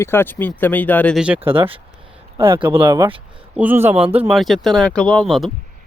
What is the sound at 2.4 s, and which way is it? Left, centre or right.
Speech, centre.